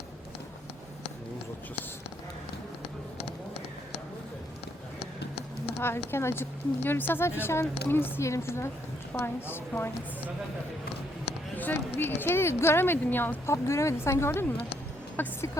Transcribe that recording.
Yolu uzatacağız. Daha erken acıktım biliyorum. İstersen fish and mince yiyelim şurada. Wines, wines. Şöyle bir şey göremedim ya. Pub göremedim. Sen gördün mü? Bak sticker.